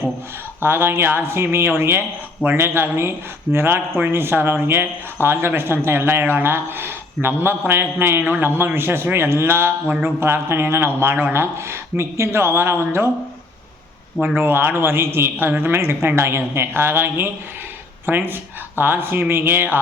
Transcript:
ಹಾಗಾಗಿ RCB ಅವರಿಗೆ ಒಳ್ಳೆಯದಾಗಲಿ, ವಿರಾಟ್ ಕೊಹ್ಲಿ ಸರ್ ಅವರಿಗೆ all the best ಅಂತ ಎಲ್ಲ ಹೇಳೋಣ. ನಮ್ಮ ಪ್ರಯತ್ನ ಏನು, ನಮ್ಮ ವಿಶಸ್ಸು ಎಲ್ಲ ಒಂದು ಪ್ರಾರ್ಥನೆಯನ್ನು ನಾವು ಮಾಡೋಣ. ಮಿಕ್ಕಿದ್ದು ಅವರ ಒಂದು ಒಂದು ಆಡುವ ರೀತಿ ಅದ್ರ ಮೇಲೆ ಡಿಪೆಂಡ್ ಆಗಿರುತ್ತೆ. ಹಾಗಾಗಿ ಫ್ರೆಂಡ್ಸ್, RCBಗೆ.